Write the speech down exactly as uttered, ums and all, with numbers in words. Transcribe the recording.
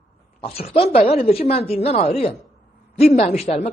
Açıqdan bəyan edir ki, mən dindən ayrıyam. Din mənim işlərimə.